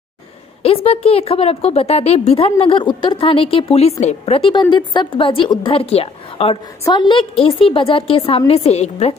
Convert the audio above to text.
इस वक्त की एक खबर आपको बता दें, विधाननगर उत्तर थाने के पुलिस ने प्रतिबंधित शब्दबाजी उद्धार किया और सॉल्टलेक एसी बाजार के सामने से एक।